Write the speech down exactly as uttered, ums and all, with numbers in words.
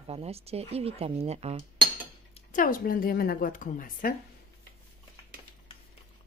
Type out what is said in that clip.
dwanaście i witaminy A. Całość blendujemy na gładką masę.